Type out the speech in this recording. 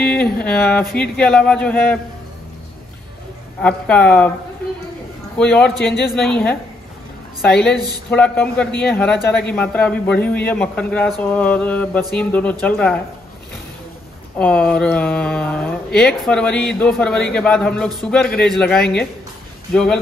Feed के अलावा जो है आपका कोई और चेंजेस नहीं है। साइलेज थोड़ा कम कर दिए, हरा चारा की मात्रा अभी बढ़ी हुई है, मक्खन ग्रास और बसीम दोनों चल रहा है। और 1 फरवरी 2 फरवरी के बाद हम लोग शुगर ग्रेज लगाएंगे, जो अगल।